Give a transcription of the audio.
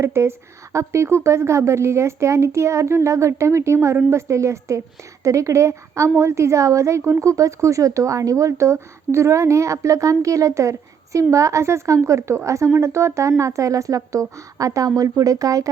करतेस? अप्पी खूपच घाबरलेली असते आणि ती अर्जुनला घट्ट मिठी मारून बसलेली असते. तर इकडे अमोल तिचा आवाज ऐकून खूपच खुश होतो आणि बोलतो, झुरळाने आपलं काम केलं तर सिम्बा असंच काम करतो, असं म्हणत तो आता नाचायलाच लागतो. आता अमोल पुढे काय काय.